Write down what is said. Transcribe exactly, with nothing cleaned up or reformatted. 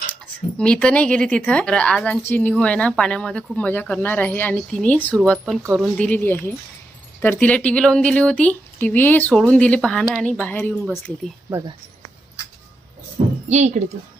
मी तर नाही गेली तिथं. तर आज आमची निहू आहे ना पाण्यामध्ये खूप मजा करणार आहे आणि तिने सुरुवात पण करून दिलेली आहे. तर तिला टी व्ही लावून दिली होती, टी व्ही सोडून दिली पाहणं आणि बाहेर येऊन बसली ती. बघा, ये इकडे तू.